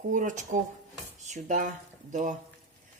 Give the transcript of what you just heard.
Курочку сюди до.